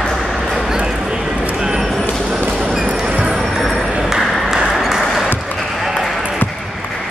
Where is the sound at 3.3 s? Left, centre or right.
Centre.